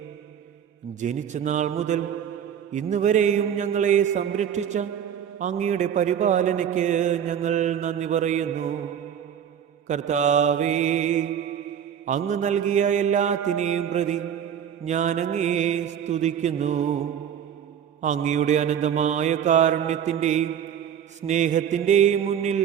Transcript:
ജനിച്ച നാൾ മുതൽ ഇന്നുവരെയും ഞങ്ങളെ സംരക്ഷിച്ച അങ്ങയുടെ പരിപാലനയ്ക്ക് ഞങ്ങൾ നന്ദി പറയുന്നു. കർത്താവേ, അങ്ങ് നൽകിയ എല്ലാത്തിനെയും പ്രതി ഞാൻ അങ്ങയെ സ്തുതിക്കുന്നു. അങ്ങയുടെ അനന്തമായ കാരുണ്യത്തിന്റെയും സ്നേഹത്തിന്റെയും മുന്നിൽ.